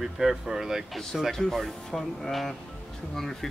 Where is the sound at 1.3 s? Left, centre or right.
Centre.